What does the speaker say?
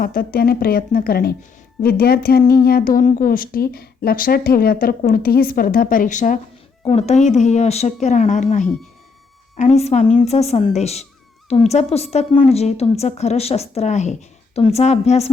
सातत्याने प्रयत्न करणे. विद्यार्थ्यांनी या दोन गोष्टी लक्षात ठेवल्या तर कोणतीही स्पर्धा परीक्षा, कोणतंही ध्येय अशक्य राहणार नाही. आणि स्वामींचा संदेश: तुमचं पुस्तक म्हणजे तुमचं खरं शस्त्र आहे. तुमचा अभ्यास.